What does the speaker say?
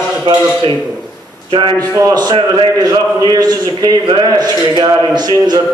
Of other people. James 4:17 is often used as a key verse regarding sins of